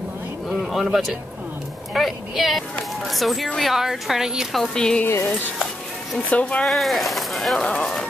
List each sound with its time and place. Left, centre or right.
0.5 s a sound: centre
2.0 s a woman's voice: centre
4.6 s speech: centre
5.0 s speech: left
6.6 s a woman's voice: centre
7.5 s speech: centre